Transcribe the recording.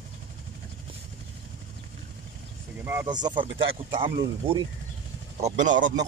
يا جماعة ده الزفر بتاعي كنت عامله للبوري، ربنا أراد ناخد.